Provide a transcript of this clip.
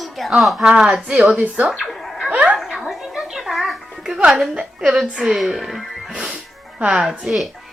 바지 어디 있어? 더 생각해봐. 그거 아닌데? 그렇지. 바지.